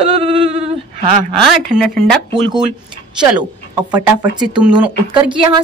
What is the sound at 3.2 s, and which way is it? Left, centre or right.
Speech, centre.